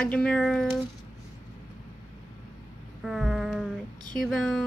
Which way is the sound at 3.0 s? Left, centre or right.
Centre.